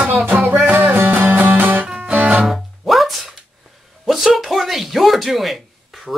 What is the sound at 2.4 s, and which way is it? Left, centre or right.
Music, centre.